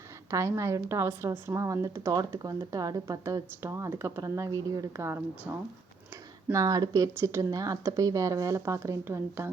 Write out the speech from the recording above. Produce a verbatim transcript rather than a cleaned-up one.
Time ஆகிட்டு அவசர அவசரமாக வந்துட்டு தோட்டத்துக்கு வந்துட்டு அடுப்பு பற்ற வச்சிட்டோம். அதுக்கப்புறம் தான் வீடியோ எடுக்க ஆரம்பித்தோம். நான் அடுப்பு எரிச்சிட்டு இருந்தேன். அத்தை போய் வேறு வேலை பார்க்குறேன்ட்டு வந்துட்டாங்க.